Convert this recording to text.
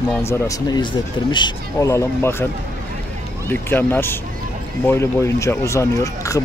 Manzarasını izlettirmiş olalım. Bakın, dükkanlar boylu boyunca uzanıyor.